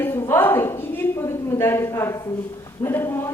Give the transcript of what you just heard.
З'ясували і відповідь ми дали Карсону. Ми допомогли.